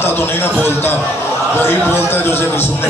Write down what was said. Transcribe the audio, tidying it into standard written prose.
तो नहीं ना बोलता, वही बोलता है जो जिक्र सुनने।